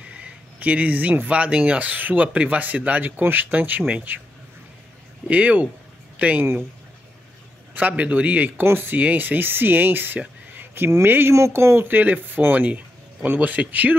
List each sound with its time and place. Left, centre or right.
0.0 s speech: centre
5.3 s speech: right
7.7 s speech: right
11.3 s speech: right
11.9 s speech: right